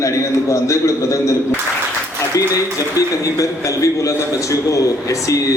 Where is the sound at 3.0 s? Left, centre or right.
Left.